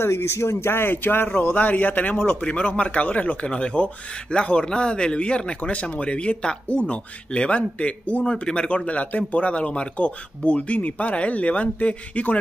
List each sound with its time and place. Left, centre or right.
0.6 s a man's voice: left
2.4 s speech: left
3.4 s speech: left